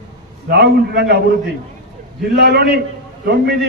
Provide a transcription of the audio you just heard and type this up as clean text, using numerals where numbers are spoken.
సాగునీటి రంగ అభివృద్ధి. జిల్లాలోని 9